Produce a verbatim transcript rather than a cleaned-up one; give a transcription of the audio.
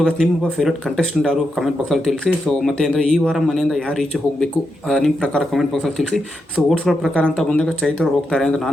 ನಿಮ್ಮ favourite contestant ಯಾರು comment ಬಾಕ್ಸಲ್ಲಿ ತಿಳಿಸಿ. ಸೊ ಮತ್ತೆ ಅಂದರೆ ಈ ವಾರ ಮನೆಯಿಂದ ಯಾರು ಈಚೆ ಹೋಗಬೇಕು ನಿಮ್ಮ ಪ್ರಕಾರ ಕಮೆಂಟ್ ಬಾಕ್ಸಲ್ಲಿ ತಿಳಿಸಿ. ಸೊ ಓಟ್ಸ್ಗಳ ಪ್ರಕಾರ ಅಂತ ಬಂದಾಗ ಚೈತ್ರ ಹೋಗ್ತಾರೆ ಅಂತ ನಾನು.